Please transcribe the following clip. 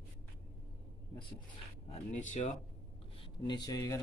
ঠিক আছে? আর নিচেও এখানে।